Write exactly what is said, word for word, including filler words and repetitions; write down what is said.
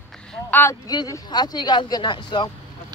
I'll give you, I'll see you guys good night. So.